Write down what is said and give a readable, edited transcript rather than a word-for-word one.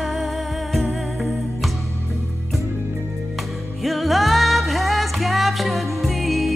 Your love has captured me.